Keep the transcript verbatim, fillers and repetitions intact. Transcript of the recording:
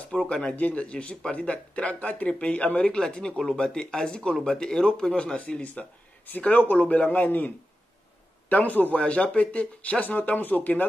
Passeport canadien, je suis parti dans trente-quatre pays, Amérique latine koloba te, Asie koloba te, Europe nyonso nasilisa. Sika yo kolobela ngai nini? Ntango mosusu ovoyagea mpe te, chance na yo ntango mosusu okenda.